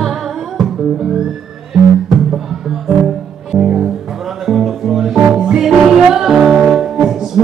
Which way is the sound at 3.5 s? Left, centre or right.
Centre.